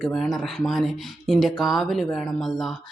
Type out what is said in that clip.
വേണം റഹ്മാനെ, നിന്റെ കാവൽ വേണം അല്ലാ.